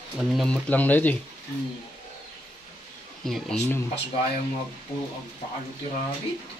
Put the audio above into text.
Anamot lang na ito eh. Ano? Pasgayang agpaalo ti rabbit.